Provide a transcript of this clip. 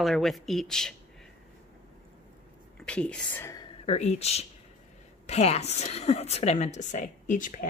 With each piece, or each pass. That's what I meant to say. Each pass.